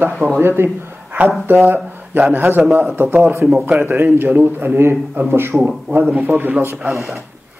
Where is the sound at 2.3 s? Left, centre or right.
Right.